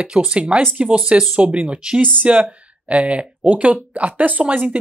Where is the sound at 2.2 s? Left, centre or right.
Right.